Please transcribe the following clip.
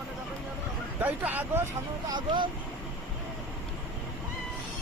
তাই একটু আগো, সামনে একটু আগো।